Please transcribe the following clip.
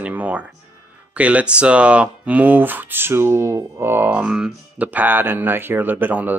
anymore. Okay, let's move to the pad and hear a little bit on the